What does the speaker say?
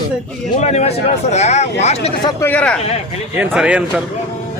ಮೂಲ ನಿವಾಸಿಗಳು ಸರ್, ವಾಸನಿಕ ಸತ್ತು ಹೋಗ್ಯಾರ. ಏನು ಸರ್, ಏನು ಸರ್?